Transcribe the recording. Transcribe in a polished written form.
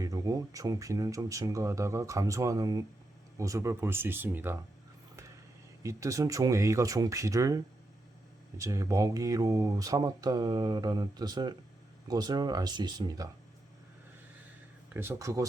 이루고 종 B는 좀 증가하다가 감소하는 모습을 볼 수 있습니다. 이 뜻은 종 A가 종 B를 이제 먹이로 삼았다라는 것을 알 수 있습니다. 그래서 그것.